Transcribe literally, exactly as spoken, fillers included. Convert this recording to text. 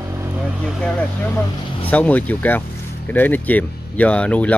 Chiều cao là sáu mươi. sáu mươi chiều cao. Cái đế nó chìm do nuôi lâu.